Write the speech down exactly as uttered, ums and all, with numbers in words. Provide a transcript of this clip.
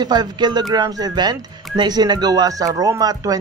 Five kilograms event na isinagawa sa Roma.